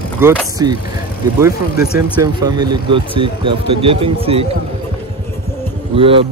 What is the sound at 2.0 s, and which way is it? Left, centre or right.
Speech, centre.